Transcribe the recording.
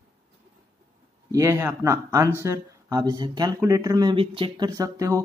ये है अपना आंसर। आप इसे कैलकुलेटर में भी चेक कर सकते हो।